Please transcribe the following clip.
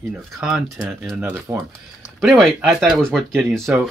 content in another form. But anyway, I thought it was worth getting. So